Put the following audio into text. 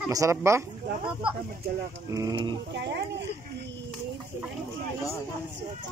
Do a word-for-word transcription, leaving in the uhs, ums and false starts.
Masarap ba? Opo. Mm.